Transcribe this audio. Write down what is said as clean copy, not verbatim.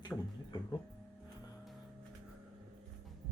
게 없네, 별로.